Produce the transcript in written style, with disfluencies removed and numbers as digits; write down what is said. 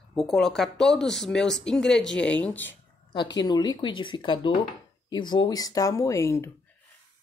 Vou colocar todos os meus ingredientes aqui no liquidificador e vou estar moendo.